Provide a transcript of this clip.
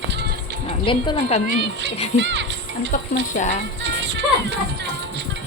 Ah, ganito lang kami. Antok na siya.